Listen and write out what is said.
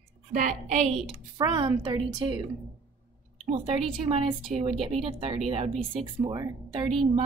that 8 from 32? Well, 32 minus 2 would get me to 30. That would be 6 more. 30